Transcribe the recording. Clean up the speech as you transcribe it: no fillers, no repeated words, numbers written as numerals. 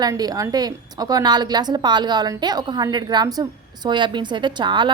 అండి. అంటే ఒక 4 గ్లాసుల పాలు కావాలంటే ఒక 100 గ్రామ్స్ సోయాబీన్స్ అయితే చాలా.